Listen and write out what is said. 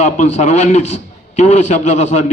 आपण सर्वांनीच तीव्र शब्दात असा.